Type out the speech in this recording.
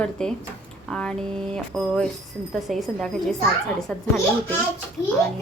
करते. आणि तसंही संध्याकाळचे 7, 7:30 झाले होते आणि.